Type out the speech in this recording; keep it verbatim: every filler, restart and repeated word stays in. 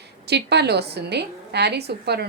Chit పళ్ళు వస్తుంది. Sari super.